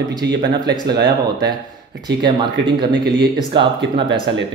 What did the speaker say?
पीछे ये पेनाफ्लेक्स लगाया हुआ होता है, ठीक है, मार्केटिंग करने के लिए, इसका आप कितना पैसा लेते हैं?